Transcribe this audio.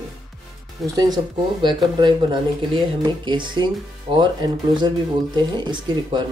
दोस्तों, इन सबको backup drive बनाने के लिए हमें केसिंग और एनक्लोजर भी बोलते हैं, इसकी रिक्वायरमेंट।